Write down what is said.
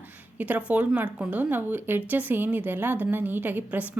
ಈ ಥರ ಫೋಲ್ಡ್ ಮಾಡಿಕೊಂಡು ನಾವು ಎಡ್ಜಸ್ ಏನಿದೆ ಅಲ್ಲ, ಅದನ್ನು ನೀಟಾಗಿ ಪ್ರೆಸ್.